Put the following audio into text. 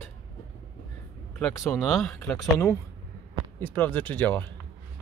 Klaksonu i sprawdzę, czy działa.